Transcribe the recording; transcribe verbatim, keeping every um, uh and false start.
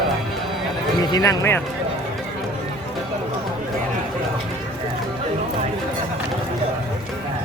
มีที่นั่งไหมอ่ะ?